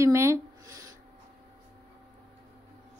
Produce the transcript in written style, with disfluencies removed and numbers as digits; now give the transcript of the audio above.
में।